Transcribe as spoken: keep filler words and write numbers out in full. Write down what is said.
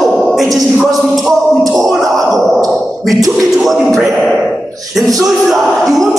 It is because we told, we told our God. We took it to God in prayer. And so if you are, you want.